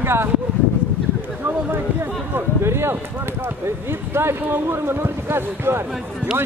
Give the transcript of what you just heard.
Viorel, Vit, stai până la urmă, nu ridicați picioarele.